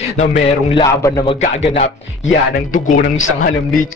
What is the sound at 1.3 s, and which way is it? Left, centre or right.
Speech, left.